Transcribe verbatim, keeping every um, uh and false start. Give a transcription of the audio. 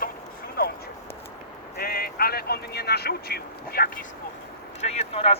Usunąć. E, ale on nie narzucił w jaki sposób, że jednorazowo.